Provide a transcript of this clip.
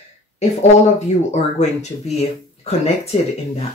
If all of you are going to be connected in that.